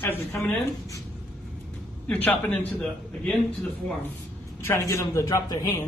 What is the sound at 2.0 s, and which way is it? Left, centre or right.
A man's voice, left.